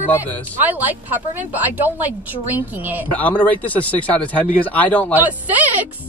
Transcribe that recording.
Love this. I like peppermint, but I don't like drinking it. I'm going to rate this a 6 out of 10 because I don't like... A 6?